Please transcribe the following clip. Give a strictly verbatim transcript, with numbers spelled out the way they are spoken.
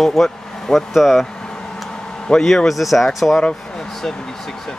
What what uh, what year was this axle out of? Uh, seventy-six.